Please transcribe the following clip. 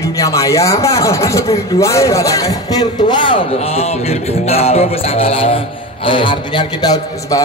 Dunia maya, spiritual katanya. Virtual. Oh, virtual. Nah, artinya kita.